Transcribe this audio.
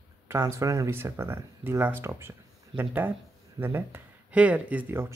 Transfer and reset button, the last option. Then tap, then tap. Here is the option.